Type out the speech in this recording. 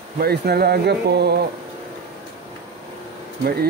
Mais na laga po. Mais.